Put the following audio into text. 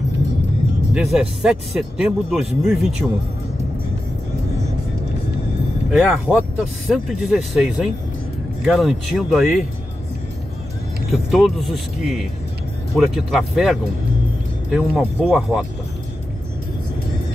17 de setembro de 2021. É a rota 116, hein? Garantindo aí que todos os que por aqui trafegam tenham uma boa rota.